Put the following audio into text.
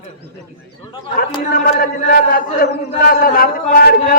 আর 3 নাম্বারটা जिंदा लाती उनका लाती पाड़।